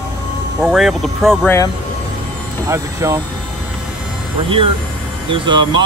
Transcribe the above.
Where we're able to program. Isaac, show 'em. We're here, there's a